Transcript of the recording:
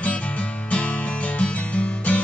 (no speech)